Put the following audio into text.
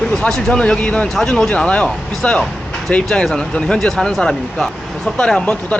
그리고 사실 저는 여기는 자주 오진 않아요. 비싸요. 제 입장에서는. 저는 현지에 사는 사람이니까 석 달에 한 번, 두 달에.